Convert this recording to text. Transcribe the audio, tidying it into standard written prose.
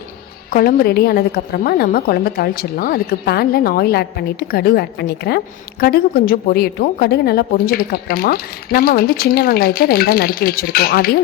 குழம்பு ரெடி ஆனதுக்கப்புறமா நம்ம குழம்பு தாளிச்சிடலாம். அதுக்கு பேனில் நான் ஆயில் ஆட் பண்ணிவிட்டு கடுகு ஆட் பண்ணிக்கிறேன். கடுகு கொஞ்சம் பொரியட்டும். கடுகு நல்லா பொரிஞ்சதுக்கப்புறமா நம்ம வந்து சின்ன வெங்காயத்தை ரெண்டாக நறுக்கி வச்சுருக்கோம். அதையும்.